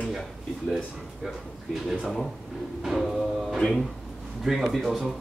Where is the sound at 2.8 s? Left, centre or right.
Centre.